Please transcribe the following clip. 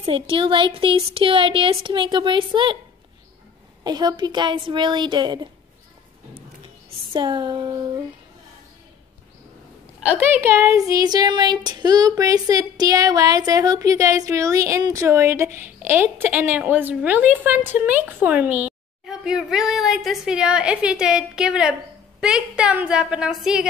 So do you like these two ideas to make a bracelet? I hope you guys really did. So, okay guys, these are my two bracelet DIYs. I hope you guys really enjoyed it and it was really fun to make for me. I hope you really liked this video. If you did, give it a big thumbs up and I'll see you guys.